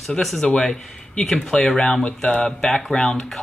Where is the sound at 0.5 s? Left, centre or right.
Centre.